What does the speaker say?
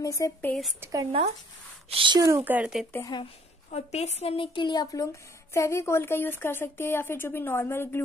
हम इसे पेस्ट करना शुरू कर देते हैं। और पेस्ट करने के लिए आप लोग फेविकोल का यूज़ कर सकते हैं या फिर जो भी नॉर्मल ग्लू।